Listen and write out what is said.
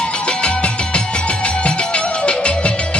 (no speech)